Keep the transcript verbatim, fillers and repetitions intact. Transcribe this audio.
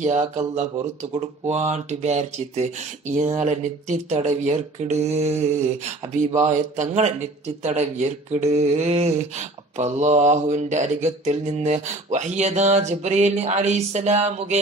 ഇയാൾക്കല്ല പുറത്തു കൊടുക്കുവാണ്ട് വിചാരിച്ചിട്ട് ഇയാളെ നെറ്റിത്തട വിയർക്കിട്, ഹബീബായ തങ്ങളെ നെറ്റിത്തട വിയർക്കിട്. അപ്പൊ അള്ളാഹുവിന്റെ അരികത്തിൽ നിന്ന് വഹിയദാ ജിബ്രീൽ അലൈഹിസ്സലാം.